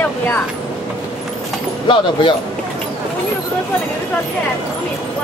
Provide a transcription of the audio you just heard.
要不要？辣的不要。你又不能做那个做菜，都没。